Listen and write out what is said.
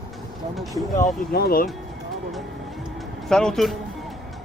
Şimdi Hafız ne yapalım? Sen otur.